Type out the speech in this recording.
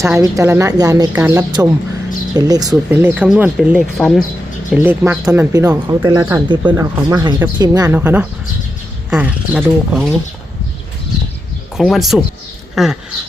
ใช้วิจารณญาณในการรับชม เป็นเลขสูตรเป็นเลขคำนวณเป็นเลขฟัน เป็นเลขมักเท่านั้นพี่น้องของแต่ละท่านที่เพิ่นเอาของมาให้กับทีมงานเนาะค่ะเนาะ มาดูของวันศุกร์